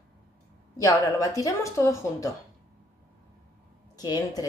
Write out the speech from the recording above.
Y ahora lo batiremos todo junto. Que entre